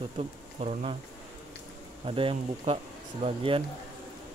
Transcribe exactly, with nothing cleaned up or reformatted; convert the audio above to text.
Tutup corona. Ada yang buka sebagian.